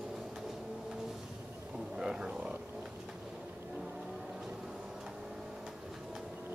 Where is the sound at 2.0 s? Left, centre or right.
Centre.